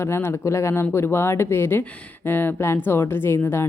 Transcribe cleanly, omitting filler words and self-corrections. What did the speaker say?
പറഞ്ഞാൽ നടക്കില്ല. കാരണം നമുക്ക് ഒരുപാട് പേര് പ്ലാന്റ്സ് ഓർഡർ ചെയ്യുന്നതാണ്.